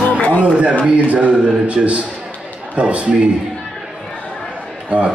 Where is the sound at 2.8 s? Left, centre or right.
Right.